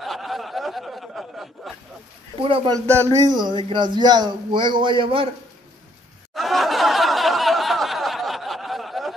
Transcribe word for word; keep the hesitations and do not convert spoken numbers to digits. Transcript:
Pura maldad lo hizo, desgraciado. Juego va a llamar.